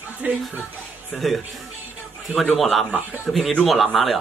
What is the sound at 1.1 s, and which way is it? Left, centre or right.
Speech, centre.